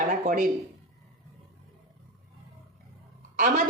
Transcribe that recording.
তারা করেন। আমাদের।